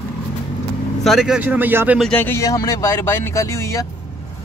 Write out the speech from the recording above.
सारे कलेक्शन हमें यहाँ पे मिल जाएंगे। ये हमने वायर बाहर निकाली हुई है।